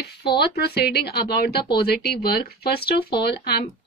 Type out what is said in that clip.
Before proceeding about the positive work, first of all, I'm